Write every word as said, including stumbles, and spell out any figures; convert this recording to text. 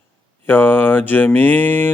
Ya Cemil.